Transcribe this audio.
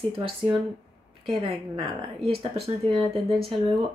Situación queda en nada y esta persona tiene la tendencia luego.